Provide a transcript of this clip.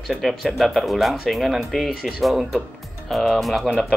Website-website daftar ulang sehingga nanti siswa untuk melakukan daftar